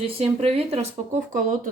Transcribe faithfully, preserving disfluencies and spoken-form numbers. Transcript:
Всім привіт! Розпаковка лоту.